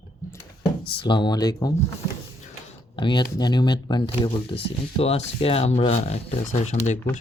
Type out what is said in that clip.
আসসালামু আলাইকুম। আমি new math point থেকে বলতেছি। তো আজকে আমরা একটা সাজেশন দেখব।